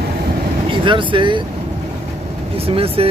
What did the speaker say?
इधर से इसमें से।